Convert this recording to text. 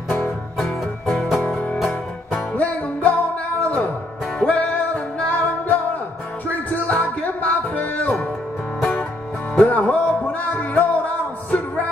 Think I'm going down to the well tonight. I'm gonna drink till I get my fill. But I hope when I get old I don't sit around.